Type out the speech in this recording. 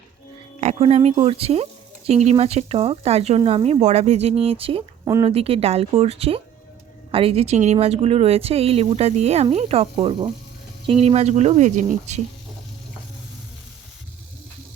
এখন আমি করছি চিংড়ি মাছের টক, তার জন্য আমি বড়া ভেজে নিয়েছি, অন্যদিকে ডাল করছি। আর এই যে চিংড়ি মাছগুলো রয়েছে, এই লেবুটা দিয়ে আমি টক করব। চিংড়ি মাছগুলো ভেজে নিচ্ছি।